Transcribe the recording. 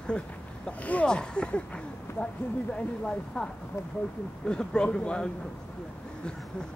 That could have ended like that. Or broken. Broken my ankle. Yeah.